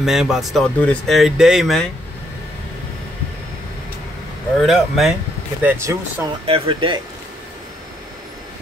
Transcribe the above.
Man, about to start do this every day, man. Word up, man. Get that juice on every day.